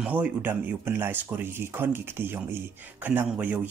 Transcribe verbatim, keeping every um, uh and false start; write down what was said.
Hoi udam iu penlai skori ki khon ki kti yong i khanang wa yo.